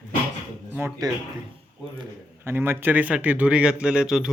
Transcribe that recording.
मोठे आहेत ते. आणि मच्छरीसाठी धुरी घातलेले तो.